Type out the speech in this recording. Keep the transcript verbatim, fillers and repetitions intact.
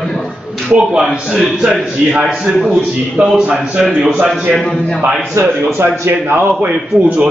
不管是正极还是负极，都产生硫酸铅，白色硫酸铅，然后会附着。